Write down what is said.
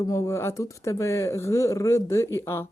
Мовою, а тут в тебе Г, Р, Д і А.